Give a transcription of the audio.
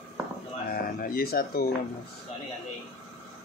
Nah, Y1 Mas. Ini ganti.